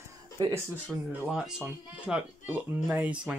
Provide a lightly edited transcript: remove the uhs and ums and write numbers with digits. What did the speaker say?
This is when the lights on. You can look amazing when